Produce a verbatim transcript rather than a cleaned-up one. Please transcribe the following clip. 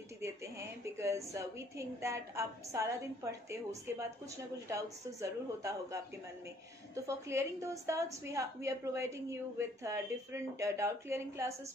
देते हैं because we think that आप सारा दिन पढ़ते हो, उसके बाद कुछ ना कुछ डाउट्स तो ज़रूर होता होगा आपके मन में। तो for clearing those doubts we we are providing you with different doubt clearing classes.